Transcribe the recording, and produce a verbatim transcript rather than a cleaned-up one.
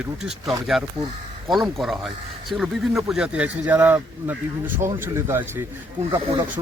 রুটি স্টক যার উপর কলম করা হয়, সেগুলো বিভিন্ন প্রজাতি আছে, যারা বিভিন্ন সহনশীলতা আছে, কোনটা প্রোডাকশন।